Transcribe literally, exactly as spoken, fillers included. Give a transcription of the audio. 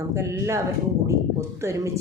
നമുക്കെല്ലാവർക്കും കൂടി ഒത്തൊരുമിച്ച്.